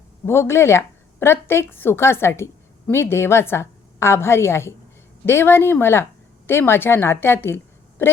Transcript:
भोगलेल्या प्रत्येक सुखासाठी मी देवाचा आभारी आहे. देवाने मला ते माझ्या नात्यातील.